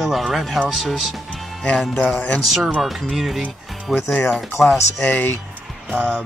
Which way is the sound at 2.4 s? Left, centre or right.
Centre.